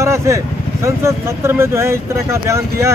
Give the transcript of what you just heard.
से संसद सत्र में जो है इस तरह का बयान दिया।